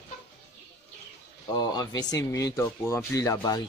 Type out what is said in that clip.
En 25 minutes pour remplir la barrique.